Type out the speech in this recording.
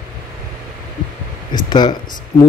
Está muy